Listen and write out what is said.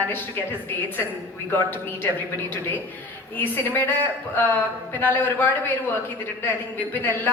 Managed to get his dates and we got to meet everybody today. ഈ സിനിമയുടെ പിന്നാലെ ഒരുപാട് പേര് വർക്ക് ചെയ്തിട്ടുണ്ട്. I think Vipin എല്ലാ